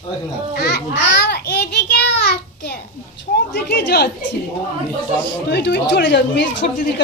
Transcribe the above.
আর এদিকেও আসছে। সব দিকে যাচ্ছে। তুই তুই চলে যা, মেয়ে ছোট দিদির।